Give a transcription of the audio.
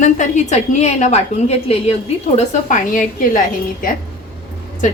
नंतर ही चटणी आहे ना वाटून घेतलेली, अगदी थोडंसं पाणी ॲड केलं आहे मी त्यात.